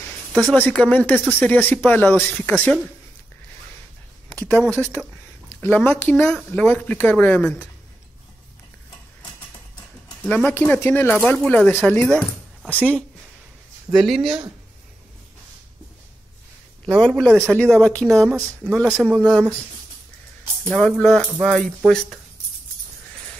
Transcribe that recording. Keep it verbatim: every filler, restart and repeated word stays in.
Entonces básicamente esto sería así para la dosificación. Quitamos esto. La máquina, le voy a explicar brevemente. La máquina tiene la válvula de salida así, de línea. La válvula de salida va aquí nada más, no le hacemos nada más. La válvula va ahí puesta.